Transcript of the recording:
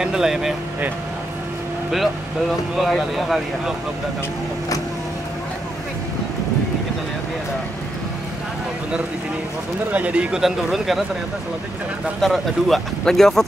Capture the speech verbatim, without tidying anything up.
Handle lah ya, Pak ya. Iya. Belum belum mulai semua kali ya. Belum belum datang semua. Ini kita lihat nih ada Fortuner di sini. Fortuner nggak jadi ikutan turun karena ternyata slotnya cuma daftar dua. Lagi over.